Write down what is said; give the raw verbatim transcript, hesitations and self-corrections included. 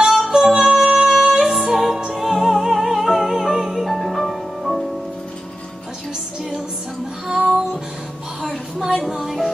Blessed day. But you're still somehow part of my life.